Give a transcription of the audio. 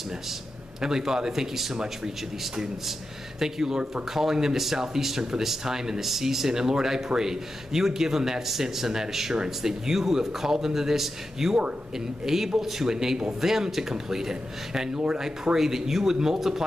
Dismiss. Heavenly Father, thank you so much for each of these students. Thank you, Lord, for calling them to Southeastern for this time in this season. And Lord, I pray you would give them that sense and that assurance that you who have called them to this, you are able to enable them to complete it. And Lord, I pray that you would multiply